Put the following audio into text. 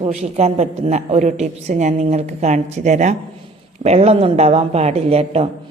സൂക്ഷിക്കാൻ പറ്റുന്ന ഒരു ടിപ്സ് ഞാൻ നിങ്ങൾക്ക് കാണിച്ചു തരാം. വെള്ളമൊന്നും ഉണ്ടാവാൻ പാടില്ല കേട്ടോ.